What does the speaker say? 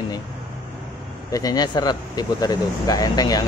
Ini biasanya seret diputar itu, nggak enteng ya.